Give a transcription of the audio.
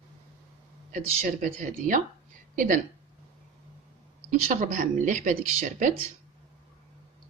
هاد الشربات هادية. إذا نشربها مليح بهذيك الشربات.